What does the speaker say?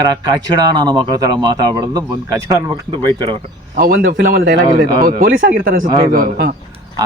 ಕಚಡ ನನ್ನ ಮಕ್ಕಳ ಥರ ಮಾತಾಡಬಾರ್ದು, ಬಂದು ಕಚಡ ನನ್ನ ಮಕ್ಕಳು ಅಂತ ಬೈತಾರೆ ಅವರು. ಆ ಒಂದು ಫಿಲಮ್ ಅಲ್ಲಿ ಡೈಲಾಗ್ ಇದೆ, ಪೊಲೀಸ್ ಆಗಿರ್ತಾರೆ ಅನ್ಸುತ್ತೆ ಇದು.